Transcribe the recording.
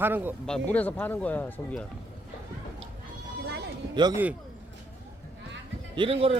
파는 거, 막 물에서 파는 거야, 성규야. 여기 이런 거를.